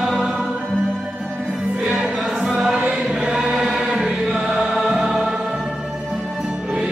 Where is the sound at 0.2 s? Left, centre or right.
Centre.